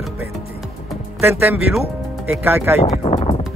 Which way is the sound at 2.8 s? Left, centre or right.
Left.